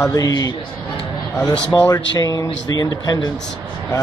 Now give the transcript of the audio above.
The smaller chains, the independents,